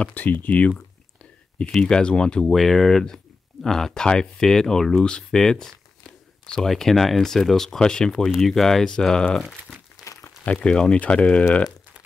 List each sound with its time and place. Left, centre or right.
0.0 s speech: left
2.4 s speech: centre
10.0 s crumpling: centre
10.4 s speech: centre